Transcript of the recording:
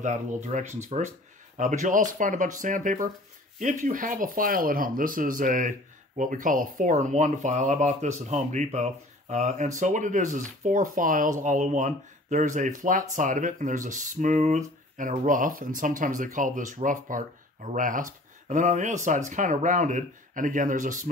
Without a little directions first. But you'll also find a bunch of sandpaper. If you have a file at home, this is a what we call a 4-in-1 file. I bought this at Home Depot. And so what it is is 4 files all in one. There's a flat side of it, and there's a smooth and a rough, and sometimes they call this rough part a rasp. And then on the other side, it's kind of rounded, and again, there's a smooth.